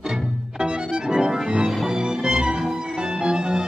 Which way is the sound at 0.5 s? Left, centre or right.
Right.